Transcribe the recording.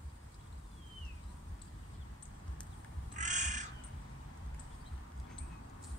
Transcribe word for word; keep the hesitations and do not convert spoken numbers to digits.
(no speech)